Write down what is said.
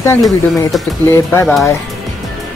अगले वीडियो में, तब तक के लिए बाय बाय।